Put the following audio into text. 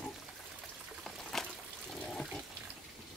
(no speech)